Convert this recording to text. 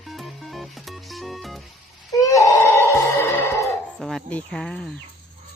สวัสดีค่ะ